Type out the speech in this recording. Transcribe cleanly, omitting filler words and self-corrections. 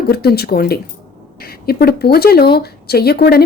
గుర్తుంచుకోండి. ఇప్పుడు పూజలో చెయ్యకూడని